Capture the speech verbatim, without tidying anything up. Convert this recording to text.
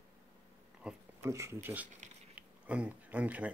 I've literally just un unconnected.